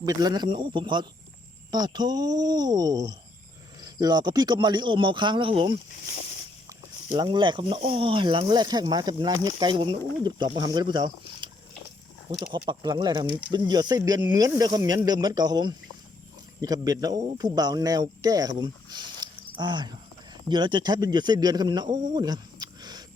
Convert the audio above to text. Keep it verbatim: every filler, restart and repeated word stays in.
เบ็ดแล้วนะครับโอ้ผมขอ ป้าโท หลอกกับพี่กับมาริโอเมาค้างแล้วครับผม หลังแรกครับนะโอ้ยหลังแรกแหกมาครับนาเฮียไก่ครับผมนะโอ้ยหยิบจอบมาทำกันเลยผู้สาว ผมจะขอปักหลังแรกทำนี้เป็นเหยื่อไส้เดือนเหมือนเดิมครับเหมือนเดิมเหมือนเก่าครับผม นี่ครับเบ็ดนะโอ้ผู้บ่าวแนวแก้ครับผม อ่า เหยื่อเราจะใช้เป็นเหยื่อไส้เดือนครับนะโอ้นี่ครับ